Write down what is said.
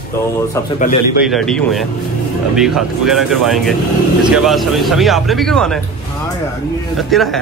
तो सबसे पहले अली भाई रेडी हुए हैं, अभी खत वगैरह करवाएंगे। इसके बाद समी आपने भी करवाना है? हाँ यार, ये तेरा है।